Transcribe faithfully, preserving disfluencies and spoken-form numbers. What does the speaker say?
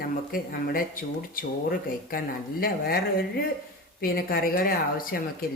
നമുക്ക് നമ്മുടെ ചൂട് ചോറ് കഴിക്കാൻ നല്ല വേറെ ഒരു പിന്നെ കറികളെ ആവശ്യം നമുക്കില്ല.